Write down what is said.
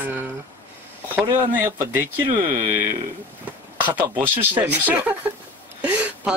これはね、やっぱできる方募集したい、むしろ。パ